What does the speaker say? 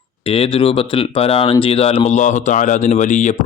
ഏത് രൂപത്തിൽ പാരായണം ചെയ്താലും അള്ളാഹു തആല അതിന് വലിയ